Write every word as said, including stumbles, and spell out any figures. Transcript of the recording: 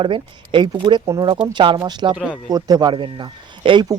পারবেন। এই পুকুরে কোনো রকম চার মশলা আপনি করতে পারবেন না। এই।